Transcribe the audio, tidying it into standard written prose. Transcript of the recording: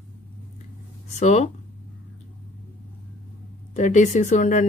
So 36 കൊണ്ട്.